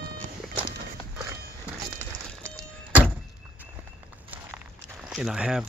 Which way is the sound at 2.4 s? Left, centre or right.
Centre.